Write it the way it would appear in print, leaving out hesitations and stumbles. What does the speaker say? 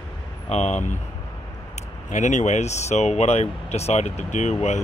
And anyways, so what I decided to do was